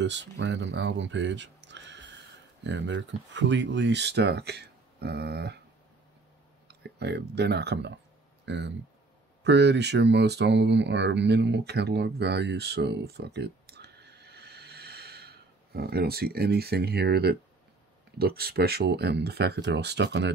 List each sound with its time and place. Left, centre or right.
0.0 s speech: right
6.7 s speech: right